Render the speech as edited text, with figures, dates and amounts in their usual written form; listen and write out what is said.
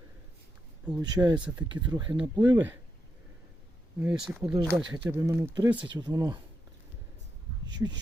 Получается такі трохи напливи. Но если подождать хотя бы минут 30, вот воно.